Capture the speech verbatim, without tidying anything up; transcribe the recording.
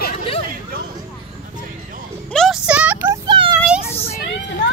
No sacrifice!